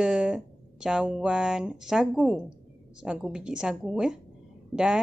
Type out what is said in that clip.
Cawan sagu, sagu biji sagu ya. Dan